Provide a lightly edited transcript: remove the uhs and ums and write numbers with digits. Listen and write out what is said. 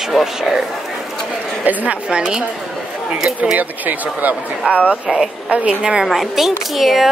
Shirt. Isn't that funny? Can we have the chaser for that one too? Oh, okay. Okay, never mind. Thank you.